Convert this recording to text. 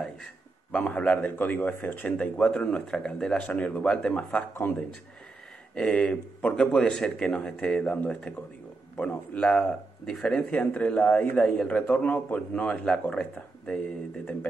Vamos a hablar del código F84 en nuestra caldera Saunier Duval tema Fast Condens. ¿Por qué puede ser que nos esté dando este código? Bueno, la diferencia entre la ida y el retorno pues no es la correcta de temperatura.